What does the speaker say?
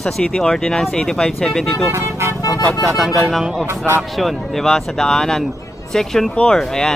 Sa City Ordinance 8572, ang pagtatanggal ng obstruction, 'di ba, sa daanan. Section 4, ayan.